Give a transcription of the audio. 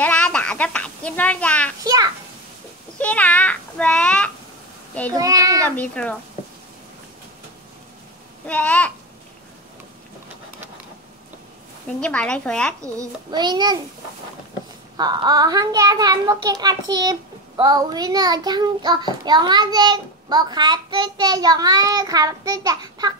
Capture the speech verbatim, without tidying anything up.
얘들아, 나도 같이 놀자. 싫어. 싫어. 왜? 내 이름 좀 더 밑으로. 왜? 왠지 말해줘야지. 우리는 어, 어, 한 개에서 행복해 같이 어, 우리는 한, 어, 영화제 뭐 갔을 때 영화를 갔을 때.